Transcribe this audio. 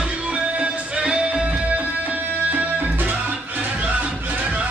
USA.